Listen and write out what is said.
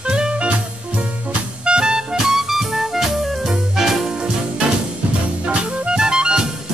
(no speech)